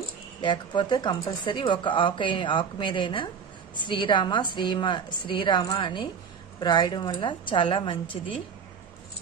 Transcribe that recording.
లేకపోతే కంపల్సరీ ఒక ఆకు మీదైనా శ్రీరామ శ్రీరామ అని వ్రాయడం వల్ల చాలా మంచిది.